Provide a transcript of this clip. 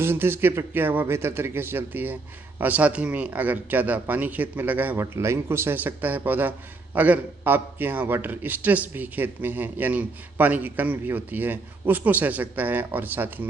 Photosynthesis की प्रक्रिया है वह बेहतर तरीके से चलती है। और साथ ही में अगर ज़्यादा पानी खेत में लगा है, वाटर लॉगिंग को सह सकता है पौधा। अगर आपके यहाँ वाटर स्ट्रेस भी खेत में है, यानी पानी की कमी भी होती है, उसको सह सकता है और साथ ही में।